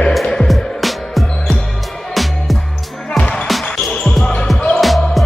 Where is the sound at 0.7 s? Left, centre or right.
Centre.